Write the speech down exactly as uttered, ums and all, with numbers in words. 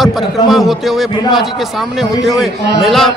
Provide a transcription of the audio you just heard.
परिक्रमा होते हुए ब्रह्मा जी के सामने होते हुए मेला।